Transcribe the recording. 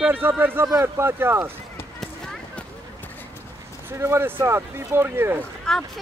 Zaber, zaber, Páťas. 3,90, výborně. A.